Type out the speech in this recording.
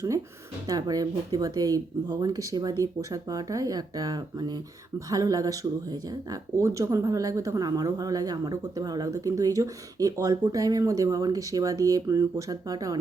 শুনে তারপরে ভক্তিপথে এই ভগবানকে সেবা দিয়ে প্রসাদ পাওয়াটাই একটা মানে ভালো লাগা শুরু হয়ে যায়। আর ওর যখন ভালো লাগবে তখন আমারও ভালো লাগে, আমারও করতে ভালো লাগতো। কিন্তু এই যে এই অল্প টাইমের মধ্যে ভগবানকে সেবা দিয়ে প্রসাদ পাওয়াটা।